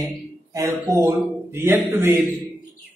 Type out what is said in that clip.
Alcohol react with.